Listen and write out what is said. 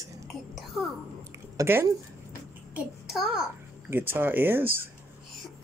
Guitar. Again? Guitar. Guitar is?